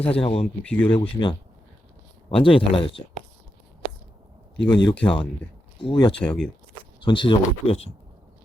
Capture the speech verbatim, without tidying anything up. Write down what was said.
사진하고 한번 비교를 해보시면 완전히 달라졌죠. 이건 이렇게 나왔는데 뿌옇죠. 여기 전체적으로 뿌옇죠.